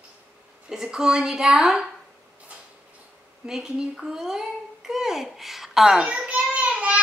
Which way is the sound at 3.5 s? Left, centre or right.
Centre.